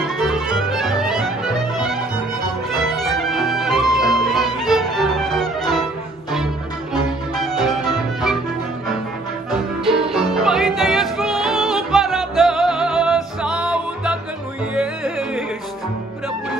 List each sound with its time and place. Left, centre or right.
0.0 s music: centre
7.3 s music: centre
10.1 s music: centre